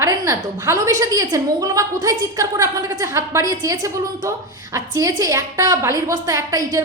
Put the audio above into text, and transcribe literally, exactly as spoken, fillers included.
পারেন না তো, ভালোবেসে দিয়েছেন। মঙ্গলমা কোথায় চিৎকার করে আপনাদের কাছে হাত বাড়িয়ে চেয়েছে বলুন তো? আর চেয়েছে একটা বালির বস্তা, একটা ইটের।